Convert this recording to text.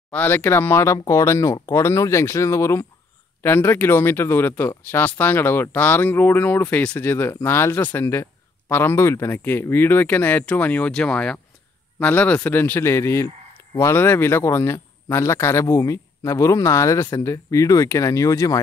പാലക്കൽ അമ്മാടം കോടന്നൂർ ജംഗ്ഷനിൽ നിന്ന് വെറും 2.5 കിലോമീറ്റർ ദൂരത്ത് ശാസ്താംകടവ് ടാറിംഗ് റോഡിനോട് ഫേസ് ചെയ്ത് 4.5 സെൻറ്റ് പറമ്പ് വിൽപ്പനയ്ക്ക്. വീട് വയ്ക്കാൻ ഏറ്റവും അനുയോജ്യമായ നല്ല റെസിഡൻഷ്യൽ ഏരിയയിൽ വളരെ വില കുറഞ്ഞ് നല്ല കരഭൂമി, വെറും 4.5 സെൻറ്റ് വീട് വയ്ക്കാൻ അനുയോജ്യമായ.